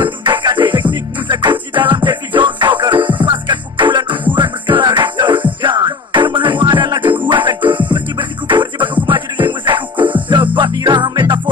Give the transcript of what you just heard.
Dekade. Teknik Musa kunci dalam Davy Jones Locker. Lepaskan pukulan ukuran berskala Richter. Dan kelemahanmu adalah kekuatanku. Meski bersikuku berjibaku, maju dengan musakuku. Sebab irama metafor.